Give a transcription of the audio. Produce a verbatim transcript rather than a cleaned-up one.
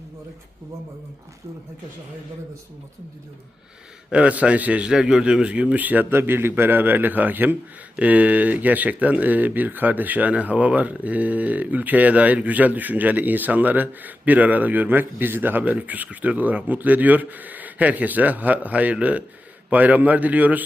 Mübarek Kurban Bayramı'nı kutluyorum. Herkese hayırlara vesile olmasını diliyorum. Evet sayın seyirciler, gördüğümüz gibi MÜSİAD'da birlik beraberlik hakim. Ee, gerçekten e, bir kardeşane hava var. Ee, ülkeye dair güzel düşünceli insanları bir arada görmek bizi de Haber üç yüz kırk dört olarak mutlu ediyor. Herkese ha- hayırlı bayramlar diliyoruz.